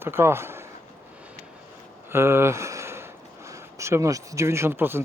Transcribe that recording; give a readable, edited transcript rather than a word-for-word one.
Taka przyjemność 90%